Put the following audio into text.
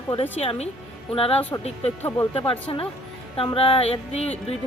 করেছি আমি, ওনারাও সঠিক তথ্য বলতে পারছে না। তো আমরা 1-2 দিন।